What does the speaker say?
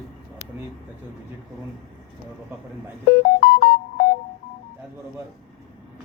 आपण त्याचं व्हिजिट करून लोकांपर्यंत माहिती. त्याचबरोबर.